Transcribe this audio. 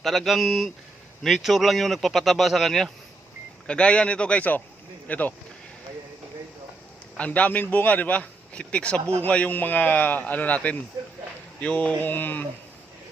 Talagang nature lang yung nagpapataba sa kanya. Kagaya nito guys, oh. Ito. Ang daming bunga, di ba? Hitik sa bunga yung mga ano natin. Yung